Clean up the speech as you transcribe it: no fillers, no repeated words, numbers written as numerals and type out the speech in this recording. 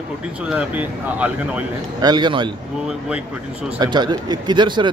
Protein source यहाँ पे argan oil है। Elgon oil. वो एक प्रोटीन सोर्स है। अच्छा, तो ये किधर से?